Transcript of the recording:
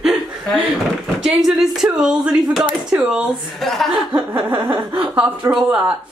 Hey. James and his tools, and he forgot his tools. After all that.